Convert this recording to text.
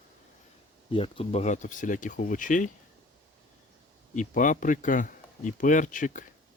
Як тут багато всіляких овочей. І паприка, і перчик.